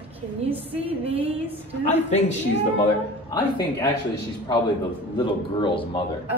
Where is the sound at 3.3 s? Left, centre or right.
Centre.